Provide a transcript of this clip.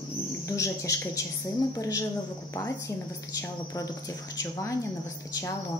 Дуже тяжкі часи ми пережили в окупації, не вистачало продуктів харчування, не вистачало.